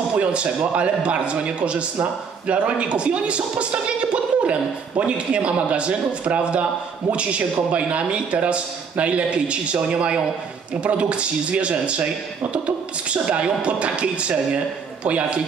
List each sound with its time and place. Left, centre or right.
0.2 s a man's voice: right